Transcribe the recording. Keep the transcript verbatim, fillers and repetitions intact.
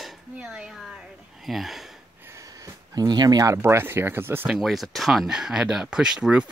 Really hard. Yeah. You can hear me out of breath here because this thing weighs a ton. I had to push the roof.